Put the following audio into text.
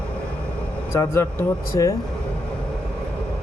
চার্জারটা হচ্ছে।